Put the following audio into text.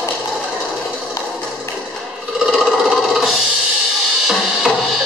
(no speech)